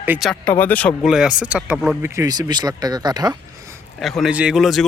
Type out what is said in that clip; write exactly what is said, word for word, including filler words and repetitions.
এই চারটা বাদে সবগুলোই আছে। চারটা প্লট বিক্রি হয়েছে বিশ লাখ টাকা কাঠা। এখন এই যে এগুলো যেগুলো।